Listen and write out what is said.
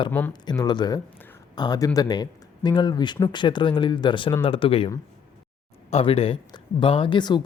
കർമ്മം എന്നുള്ളത് ആദ്യം തന്നെ നിങ്ങൾ വിഷ്ണു ക്ഷേത്രങ്ങളിൽ ദർശനം നടത്തുകയും അവിടെ ഭാഗ്യസൂക്തം.